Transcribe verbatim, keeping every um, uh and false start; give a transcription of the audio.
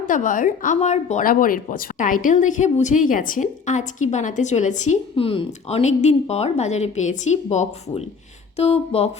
দাবার আমার বরাবরের পছন্দ। টাইটেল দেখে বুঝেই গেছেন আজ কি বানাতে চলেছি। হুম, অনেক দিন পর বাজারে পেয়েছি বকফুল। তো বক।